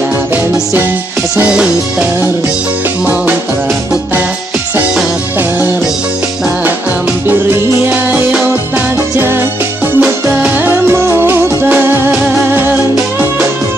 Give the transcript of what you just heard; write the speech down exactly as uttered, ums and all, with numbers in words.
Bensin seliter, montorku tak seater, tak ampiri ayo tajak muter-muter.